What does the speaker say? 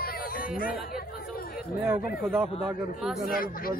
میں حکم خدا، خدا کے رسول کے نال۔